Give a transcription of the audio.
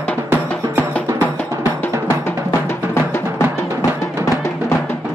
(no speech)